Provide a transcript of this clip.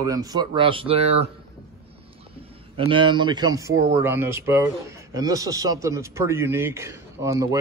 Built-in footrest there. And then let me come forward on this boat. And this is something that's pretty unique on the way.